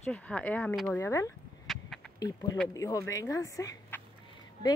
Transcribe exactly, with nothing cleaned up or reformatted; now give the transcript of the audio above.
Es amigo de Abel. Y pues los dijo, vénganse.